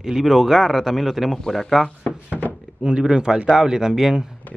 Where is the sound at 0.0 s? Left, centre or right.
Centre.